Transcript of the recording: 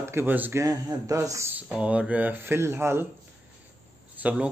रात के बज गए हैं 10 और फ़िलहाल सब लोगों।